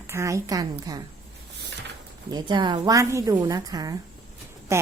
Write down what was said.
คล้ายกันค่ะ เดี๋ยวจะวาดให้ดูนะคะ